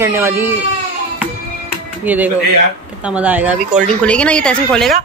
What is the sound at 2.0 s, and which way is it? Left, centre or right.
A woman's voice, centre.